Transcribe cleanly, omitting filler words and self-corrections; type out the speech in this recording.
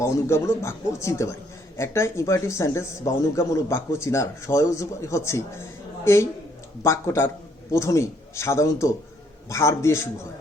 অনুজ্ঞামূলক বাক্য চিনতে পারি। একটা ইম্পারেটিভ সেন্টেন্স বা অনুজ্ঞামূলক বাক্য চিনার সহজ উপায় হচ্ছে, এই বাক্যটার প্রথমেই সাধারণত ভার্ব দিয়ে শুরু হয়।